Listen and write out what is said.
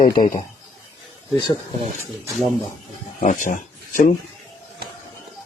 এটা এটা। এইসব লম্বা। আচ্ছা, চলুন।